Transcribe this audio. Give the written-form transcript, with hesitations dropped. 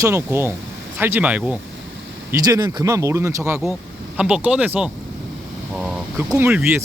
놓고 살지 말고 이제는 그만 모르는 척하고 한번 꺼내서 그 꿈을 위해서.